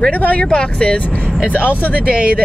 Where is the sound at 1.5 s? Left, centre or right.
Left.